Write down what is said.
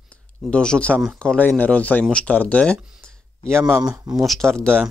Dorzucam kolejny rodzaj musztardy. Ja mam musztardę